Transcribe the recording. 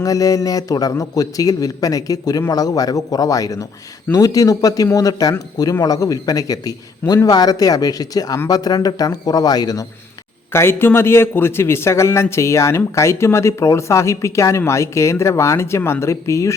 വാങ്ങലിനെ തുടർന്ന് കൊച്ചിയിൽ വിൽപ്പനയ്ക്ക് കുരുമുളക് വരവ് കുറവായിരുന്നു. 133 ടൺ കുരുമുളക് വിൽപ്പനയ്ക്കെത്തി. മുൻ വാരത്തെ അപേക്ഷിച്ച് 52 ടൺ കുറവായിരുന്നു. കയറ്റുമതിയെക്കുറിച്ച് വിശകലനം ചെയ്യാനും കയറ്റുമതി പ്രോത്സാഹിപ്പിക്കാനുമായി കേന്ദ്ര വാണിജ്യ മന്ത്രി പീയൂഷ്.